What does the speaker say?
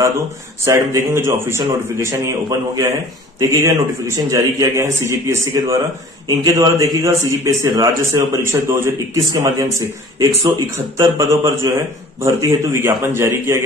दूं, साइड में देखेंगे जो ऑफिशियल नोटिफिकेशन ये ओपन हो गया है। देखिएगा नोटिफिकेशन जारी किया गया है सीजीपीएससी के द्वारा। इनके द्वारा देखिएगा सीजीपीएससी राज्य सेवा परीक्षा 2021 के माध्यम से 171 पदों पर जो है भर्ती हेतु विज्ञापन जारी किया गया।